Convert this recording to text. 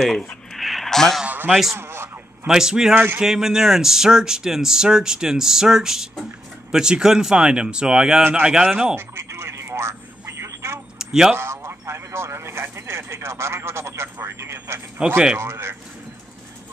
My sweetheart came in there and searched and searched and searched, but she couldn't find him. So I gotta know. I don't think we do anymore. We used to. Yep. A long time ago, and then I think they got taken out. But I'm gonna go double check for you. Give me a second. Okay. Over there.